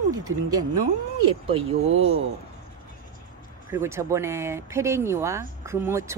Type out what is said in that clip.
물이 드는 게 너무 예뻐요. 그리고 저번에 페랭이와 금어초